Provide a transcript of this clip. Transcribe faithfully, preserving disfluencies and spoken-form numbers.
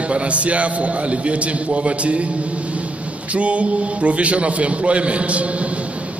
Panacea for alleviating poverty through provision of employment.